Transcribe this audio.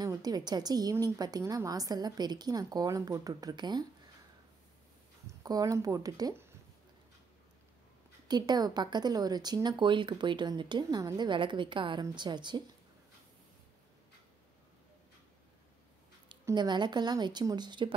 ஊற்றி வச்சாச்சு. ஈவினிங் பார்த்திங்கன்னா வாசல்லாம் பெருக்கி நான் கோலம் போட்டுட்ருக்கேன். கோலம் போட்டுட்டு கிட்ட பக்கத்தில் ஒரு சின்ன கோயிலுக்கு போயிட்டு வந்துட்டு நான் வந்து விளக்கு வைக்க ஆரம்பித்தாச்சு. இந்த விளக்கெல்லாம் வச்சு முடிச்சுட்டு.